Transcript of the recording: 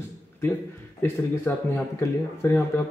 Clear. इस तरीके से आपने यहाँ पे कर लिया। फिर यहाँ पे आप।